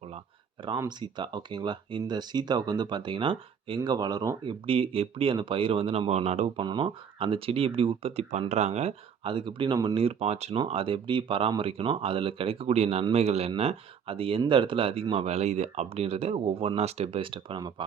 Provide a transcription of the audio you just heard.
போகலாம். ராம் சீதா, ஓகேங்களா. இந்த சீதாவுக்கு வந்து பார்த்திங்கன்னா எங்கே வளரும், எப்படி எப்படி அந்த பயிரை வந்து நம்ம நடவு பண்ணணும், அந்த செடி எப்படி உற்பத்தி பண்ணுறாங்க, அதுக்கு எப்படி நம்ம நீர் பாய்ச்சணும், அதை எப்படி பராமரிக்கணும், அதில் கிடைக்கக்கூடிய நன்மைகள் என்ன, அது எந்த இடத்துல அதிகமாக விளையுது அப்படின்றத ஒவ்வொன்றா ஸ்டெப் பை ஸ்டெப்பாக நம்ம பார்க்கலாம்.